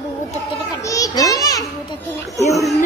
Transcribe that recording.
ഭൂതത്തിനെ കണ്ടു. ഭൂതത്തിനെ. എവിടുന്ന്?